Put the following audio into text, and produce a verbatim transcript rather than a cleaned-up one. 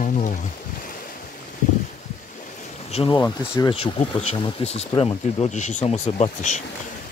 John Volan, ti si već u kupaćama, ti si spreman, ti dođeš i samo se baciš.